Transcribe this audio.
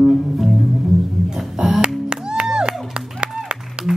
Tapat.